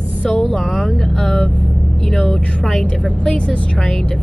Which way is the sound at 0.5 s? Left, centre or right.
Centre.